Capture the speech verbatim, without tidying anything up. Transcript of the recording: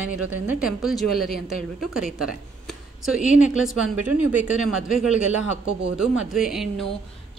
ಇರೋದ್ರಿಂದ temple jewellery ಅಂತ ಹೇಳ್ಬಿಟ್ಟು ಕರೀತಾರೆ. ಸೊ ಈ ನೆಕ್ಲೆಸ್ ಬಂದುಬಿಟ್ಟು ನೀವು ಬೇಕಾದರೆ ಮದುವೆಗಳಿಗೆಲ್ಲ ಹಾಕ್ಕೋಬಹುದು. ಮದುವೆ ಹೆಣ್ಣು.